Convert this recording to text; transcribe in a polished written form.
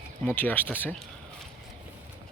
মুচি আসতেছে।